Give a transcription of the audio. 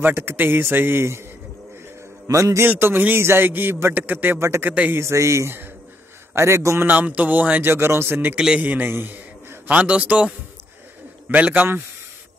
भटकते ही सही, मंजिल तो मिल ही जाएगी भटकते भटकते ही सही। अरे गुमनाम तो वो हैं जो घरों से निकले ही नहीं। हाँ दोस्तों, welcome.